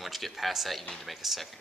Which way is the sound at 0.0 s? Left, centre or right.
Centre.